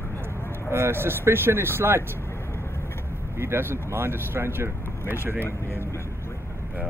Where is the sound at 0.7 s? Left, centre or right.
Right.